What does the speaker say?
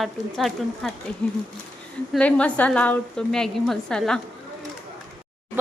चाटून चाटून खाते. लय मसाला आवडतो, मॅगी मसाला.